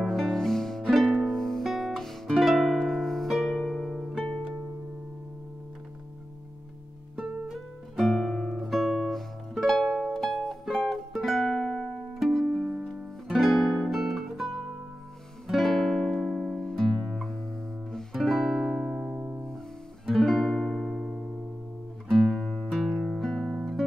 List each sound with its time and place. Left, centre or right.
0.0 s music: centre
3.3 s harp: centre
7.2 s music: centre
19.1 s music: right
20.1 s music: centre
22.4 s music: centre
22.8 s guitar: centre